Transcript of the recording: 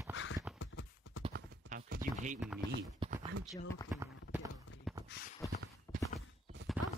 How could you hate me? I'm joking. I'm joking.